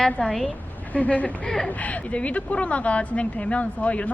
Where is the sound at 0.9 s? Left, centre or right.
Left.